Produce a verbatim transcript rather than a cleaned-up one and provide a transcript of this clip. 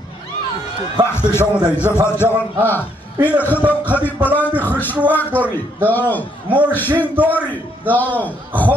وقتش آمده ظفر جان. این خودم قدی بلند خوشروک داری. دارم. ماشین داری. دارم.